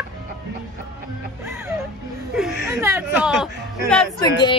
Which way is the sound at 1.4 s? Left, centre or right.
Centre.